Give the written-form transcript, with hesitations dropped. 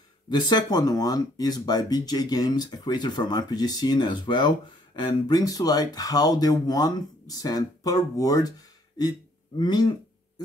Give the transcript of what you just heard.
The second one is by BJ Games, a creator from RPG scene as well, and brings to light how the 1 cent per word, it means